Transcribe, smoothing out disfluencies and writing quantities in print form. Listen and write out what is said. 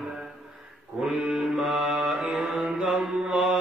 كل ما عند الله.